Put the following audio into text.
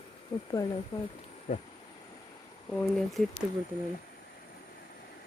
ಉಪ್ಪಣ pot. ಒಂಜಿ ತಿರ್ತು ಬಿಡ್ತು ನೋಡಿ.